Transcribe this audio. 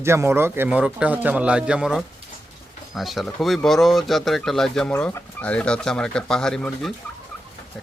মোরগ, এই মোরগটা হচ্ছে আমার লাইজা মোরগ, মাশাআল্লাহ খুবই বড় জাতের একটা লাইজা মোরগ। আর এটা হচ্ছে আমার একটা পাহাড়ি মুরগি।